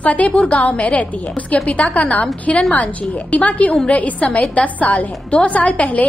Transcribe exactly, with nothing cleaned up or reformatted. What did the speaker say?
फतेहपुर गांव में रहती है। उसके पिता का नाम खिरन मांझी है। सीमा की उम्र इस समय दस साल है। दो साल पहले।